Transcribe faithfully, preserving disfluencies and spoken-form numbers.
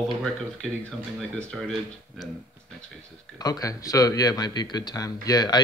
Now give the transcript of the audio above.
The work of getting something like this started, then this next phase is good. Okay, so yeah, it might be a good time. Yeah, I.